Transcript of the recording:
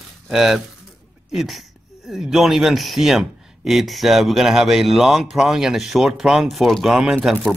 You don't even see them. It's we're gonna have a long prong and a short prong for garment and for